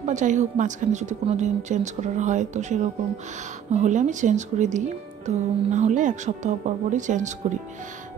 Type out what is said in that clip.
বা যাই হোক মাঝখানে যদি কোনো দিন চেঞ্জ করার হয় তো সেরকম হলে আমি চেঞ্জ করে দিই, তো না হলে এক সপ্তাহ পর পরই চেঞ্জ করি।